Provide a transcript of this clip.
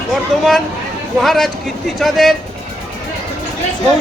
Bardhaman Maharaj কীর্তিচাঁদের।